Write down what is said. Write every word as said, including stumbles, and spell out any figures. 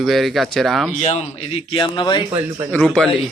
গাছের আম। ইয়াম এদি কি আম না ভাই? রূপালি।